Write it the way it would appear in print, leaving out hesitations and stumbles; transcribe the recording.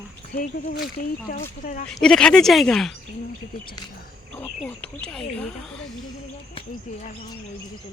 সেই কথা বলছি, এইটা আবার কোথায় রাখা? এটা কাদের জায়গা? এই নদীদের জায়গা। বাবা, কত জায়গা। এটা কোথায় ঘুরে ঘুরে গেছে? এই যে একদম ওইদিকে চলে।